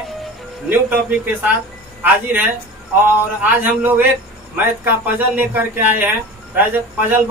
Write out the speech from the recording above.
New topic के साथ हाजिर है और आज हम लोग एक मैथ का पजल लेकर के आए हैं। पजल।